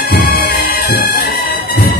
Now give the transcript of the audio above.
(no speech)